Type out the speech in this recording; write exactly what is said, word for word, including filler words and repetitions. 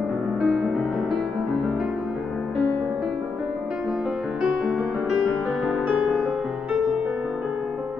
(no speech)